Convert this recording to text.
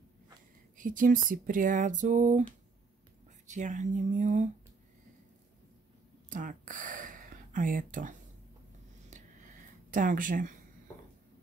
Chytím si priadzu, vtiahnem ju. Tak a je to. Takže.